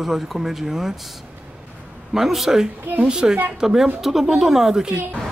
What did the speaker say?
De comediantes. Mas não sei, não sei. Tá bem tudo abandonado aqui.